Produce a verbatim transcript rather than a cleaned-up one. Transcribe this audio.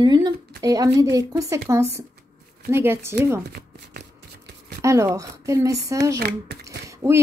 Lune et amener des conséquences négatives. Alors, quel message? Oui.